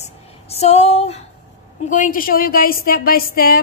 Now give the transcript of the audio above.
So, I'm going to show you guys step by step.